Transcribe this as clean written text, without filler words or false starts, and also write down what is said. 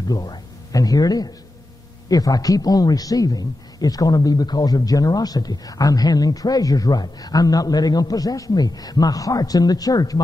Glory. And here it is. If I keep on receiving, it's going to be because of generosity. I'm handling treasures right. I'm not letting them possess me. My heart's in the church.